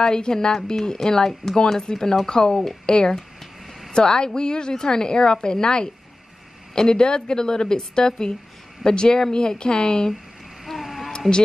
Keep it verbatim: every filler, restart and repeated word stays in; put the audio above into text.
Body cannot be in like going to sleep in no cold air. So I we usually turn the air off at night, and it does get a little bit stuffy. But Jeremy had came.